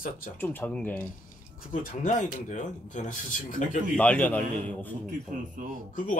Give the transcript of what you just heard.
S자. 좀 작은 게. 그거 장난 아니던데요? 인터넷에서 지금 가격이. 난리야 난리. 옷도 없어서. 입혀줬어. 그거.